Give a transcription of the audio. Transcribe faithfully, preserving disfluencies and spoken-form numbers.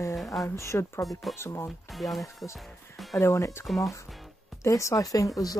Uh, I should probably put some on, to be honest, because I don't want it to come off. This, I think, was